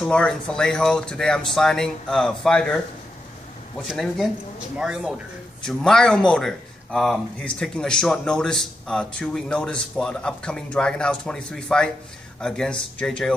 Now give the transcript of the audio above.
Art in Vallejo. Today I'm signing a fighter. What's your name again? Jamario Moder. Jamario Moder. He's taking a short notice, 2-week notice for the upcoming Dragon House 23 fight against JJ.